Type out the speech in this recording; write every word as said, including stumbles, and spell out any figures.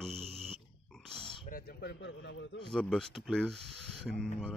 The best place in.